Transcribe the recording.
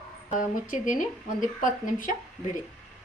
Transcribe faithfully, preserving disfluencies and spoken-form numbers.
ಮುಚ್ಚಿದ್ದೀನಿ, ಒಂದು ಇಪ್ಪತ್ತು ನಿಮಿಷ ಬಿಡಿ.